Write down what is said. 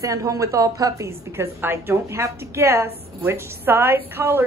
Send home with all puppies because I don't have to guess which size collar.